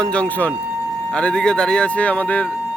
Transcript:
Junction. আর এদিকে দাঁড়িয়ে আছে আমাদের।